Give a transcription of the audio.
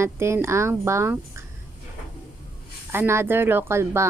Natin ang bank, another local bank.